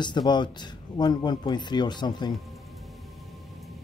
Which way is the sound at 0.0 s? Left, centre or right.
Centre.